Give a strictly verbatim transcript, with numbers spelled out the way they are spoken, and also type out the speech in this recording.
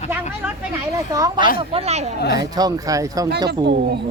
ยังไม่ลดไปไหนเลยสองวันกับคนไร ไหนช่องใครช่องเจ้าปู